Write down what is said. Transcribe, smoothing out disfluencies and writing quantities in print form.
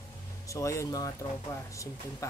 So ayun mga tropa, simpleng